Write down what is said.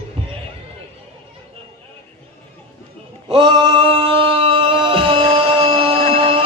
Oh.